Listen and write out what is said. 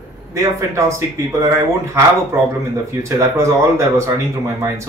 They are fantastic people and I won't have a problem in the future. That was all that was running through my mind. So